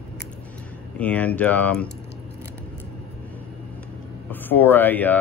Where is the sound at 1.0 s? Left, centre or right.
Centre.